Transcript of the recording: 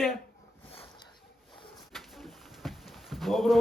Доброго.